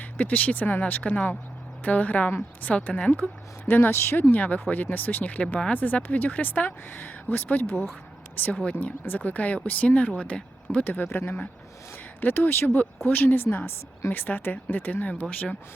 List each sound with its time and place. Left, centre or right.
0.0 s speech: left
3.7 s speech: left
10.8 s speech: left
12.2 s speech: left